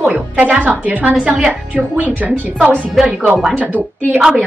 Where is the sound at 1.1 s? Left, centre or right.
Centre.